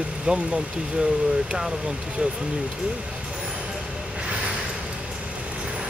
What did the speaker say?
Damwand die zo, kadewand die zo vernieuwd wordt.